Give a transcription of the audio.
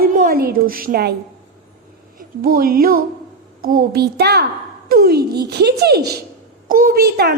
ঝলমলে রোশনাই। বলল, কবিতা তুই লিখেছিস? কবিতা।